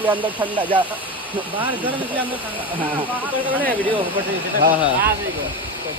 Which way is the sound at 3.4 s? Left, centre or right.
Centre.